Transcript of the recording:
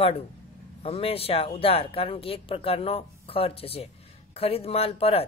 ભાડું હંમેશા ઉધાર, કારણ કે એક પ્રકારનો ખર્ચ છે. ખરીદ માલ પરત.